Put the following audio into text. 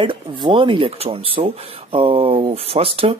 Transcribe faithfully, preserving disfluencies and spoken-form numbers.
One electron. So uh, first.